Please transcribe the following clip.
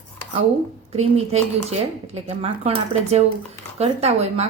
આવું ક્રીમી થઈ ગયું છે, એટલે કે માખણ આપણે જેવું કરતા હોય.